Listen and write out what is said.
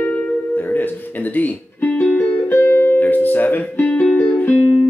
There it is. In the D, there's the 7.